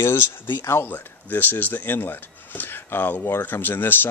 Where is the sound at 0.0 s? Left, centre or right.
Left.